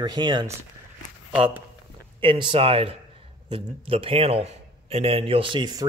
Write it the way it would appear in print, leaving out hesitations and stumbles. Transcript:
Your hands up inside the panel, and then you'll see three.